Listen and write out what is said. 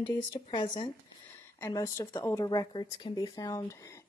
To present, and most of the older records can be found.